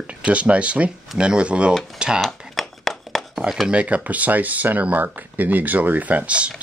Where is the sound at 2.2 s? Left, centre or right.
Centre.